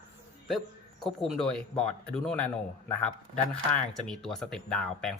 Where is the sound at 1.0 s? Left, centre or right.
Centre.